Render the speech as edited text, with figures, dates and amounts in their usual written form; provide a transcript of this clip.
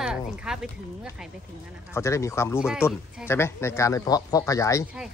สินค้าไปถึงเมื่อขายไปถึงนะคะ เขาจะได้มีความรู้เบื้องต้น ใช่ไหมในการเพาะขยาย ใช่